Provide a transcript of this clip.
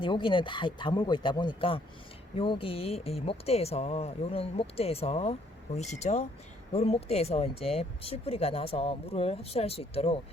여기는 다 다물고 있다 보니까 여기 이 목대에서, 요런 목대에서 보이시죠? 요런 목대에서 이제 실뿌리가 나서 물을 흡수할 수 있도록.